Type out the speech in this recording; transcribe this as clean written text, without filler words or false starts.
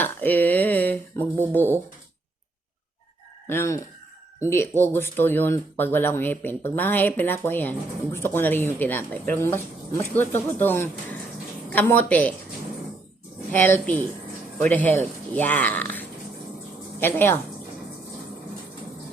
Eh, magbubuo. Nang, hindi ko gusto yun pag wala akong ipin. Pag mga ipin ako, ayan, gusto ko na rin yung tinapay. Pero mas gusto ko tong kamote. Healthy. For the health. Yeah. Kaya tayo.